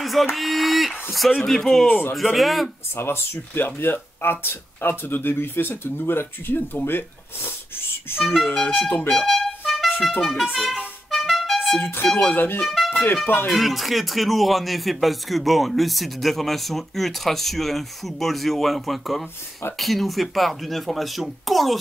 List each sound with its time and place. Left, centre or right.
0.0 s speech: centre
3.0 s speech: left
3.6 s speech: left
8.2 s speech: centre
8.6 s speech: left
9.1 s music: centre
10.5 s speech: centre
11.1 s music: centre
12.2 s speech: left
12.6 s speech: centre